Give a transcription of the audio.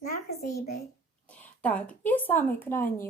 Nach sieben. Так, і самий крайній.